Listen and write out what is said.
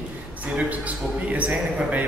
Stereoscopie is eigenlijk waarbij je